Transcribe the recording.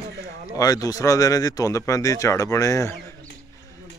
اج دوسرا دن اے جی، دھند پیندی، جھڑ بنے آ۔